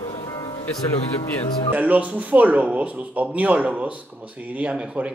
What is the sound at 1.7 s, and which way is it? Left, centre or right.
Speech, right.